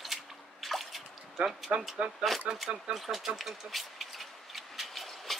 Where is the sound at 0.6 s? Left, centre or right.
Centre.